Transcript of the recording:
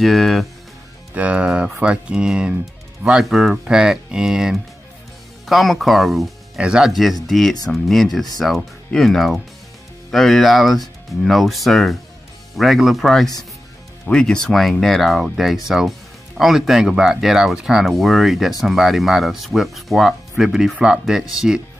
The fucking Viper pack and Kamikaru, as I just did some ninjas, so you know, $30, no sir. Regular price, we can swing that all day. So only thing about that, I was kind of worried that somebody might have swept, swap, flippity flop that shit.